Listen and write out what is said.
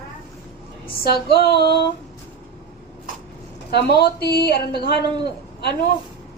Sago. Kamote, aron daghan ng ano.